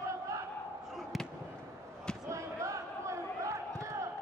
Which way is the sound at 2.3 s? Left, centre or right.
Right.